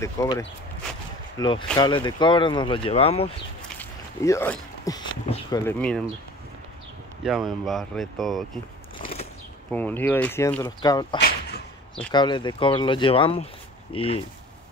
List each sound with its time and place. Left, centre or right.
0.0 s speech: centre
4.2 s speech: centre
5.2 s speech: left
5.7 s speech: centre
7.2 s speech: centre
8.9 s a sound: left
9.7 s speech: centre
11.1 s whip: left
12.1 s speech: centre